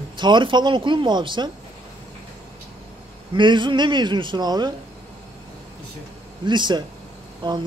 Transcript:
Tarih falan okudun mu abi sen? Mezun ne mezunusun abi? Lise. Lise. Anladım.